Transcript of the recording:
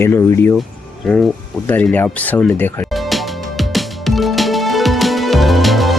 એનો વિડીયો હું ઉતારીને આપ સૌને દેખાડીશ.